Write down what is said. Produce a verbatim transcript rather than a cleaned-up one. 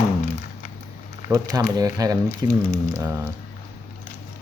รสชาติมันจะคล้ายๆกันน้ำจิ้มเอ่อ